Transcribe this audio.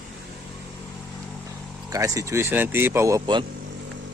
काय सिच्युएशन आहे ते पाहू आपण.